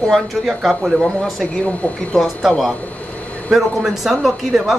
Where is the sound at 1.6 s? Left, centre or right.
Left.